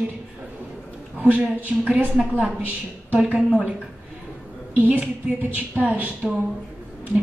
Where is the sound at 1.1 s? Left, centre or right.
Centre.